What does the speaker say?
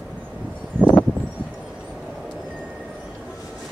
(no speech)